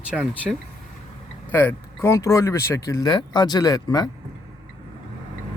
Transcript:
Yapacağın için. Evet, kontrollü bir şekilde acele etme.